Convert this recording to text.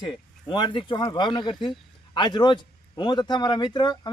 છે. હું હાર્દિક ચૌહાણ ભાવનગરથી. આજ રોજ હું તથા મારા મિત્ર.